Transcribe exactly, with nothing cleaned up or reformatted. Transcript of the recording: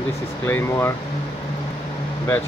This is Claymore, batch.